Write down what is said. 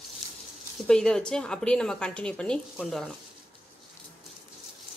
இப்போ இதை வச்சு அப்படியே நம்ம கண்டினியூ பண்ணி கொண்டு வரணும்.